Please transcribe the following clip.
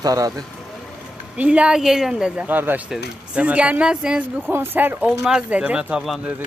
Aradı. İlla gelin dedi. Kardeş dedi. Siz gelmezseniz bu konser olmaz dedi. Demet ablam dedi.